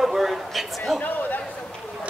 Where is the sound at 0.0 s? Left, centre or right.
Centre.